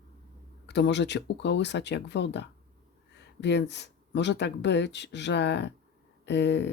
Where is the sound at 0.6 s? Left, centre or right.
Left.